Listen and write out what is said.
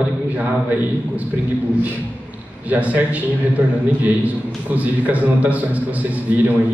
Código em Java aí com o Spring Boot, já certinho, retornando em JSON, inclusive com as anotações que vocês viram aí.